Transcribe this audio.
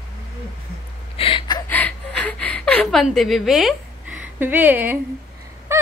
Panty, bebe? Bebe.